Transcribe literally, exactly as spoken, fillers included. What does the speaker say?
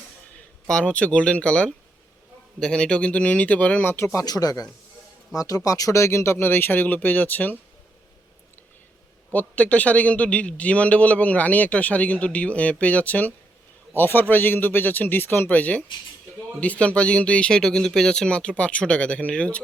পার হচ্ছে golden colour. দেখেন, এটাও কিন্তু নিয়ে নিতে পারেন মাত্র পাঁচশো টাকায়। মাত্র পাঁচশো টাকায় কিন্তু আপনারা এই শাড়িগুলো পেয়ে যাচ্ছেন। প্রত্যেকটা শাড়ি কিন্তু ডিমান্ডেবল এবং রানিং একটা শাড়ি কিন্তু পেয়ে যাচ্ছেন। অফার প্রাইজে কিন্তু পেয়ে যাচ্ছেন, ডিসকাউন্ট প্রাইজে ডিসকাউন্ট প্রাইজে কিন্তু এই শাড়িটাও কিন্তু পেয়ে যাচ্ছেন মাত্র পাঁচশো টাকা। দেখেন, এটা হচ্ছে।